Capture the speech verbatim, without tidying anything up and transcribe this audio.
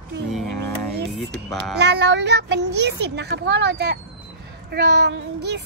นี่ไงยี่สิบบาท แล้วเราเลือกเป็น ยี่สิบ นะคะ เพราะเราจะลอง